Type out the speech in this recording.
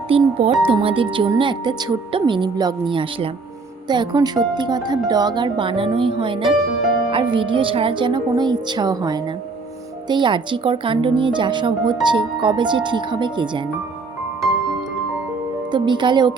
দিন পর তোমাদের জন্য একটা ছোট্ট মিনি ব্লগ নিয়ে আসলাম। তো এখন সত্যি কথা ব্লগ আর বানানোই হয় না, আর ভিডিও ছাড়ার যেন কোনো ইচ্ছাও হয় না। তো এই আরজিকর কাণ্ড নিয়ে যা সব হচ্ছে, কবে যে ঠিক হবে কে জানে। তো বিকালে ওকে